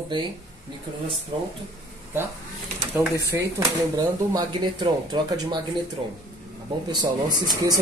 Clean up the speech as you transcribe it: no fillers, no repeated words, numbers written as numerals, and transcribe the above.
Bem, micro-ondas pronto, tá? Então, defeito, lembrando, magnetron, troca de magnetron. Tá bom, pessoal? Não se esqueça.